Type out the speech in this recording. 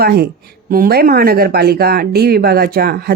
आहे. मुंबई महानगरपालिका डी विभागाच्या.